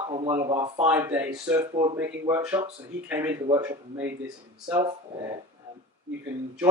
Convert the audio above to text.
On one of our 5-day surfboard making workshops. So he came into the workshop and made this himself. You can join.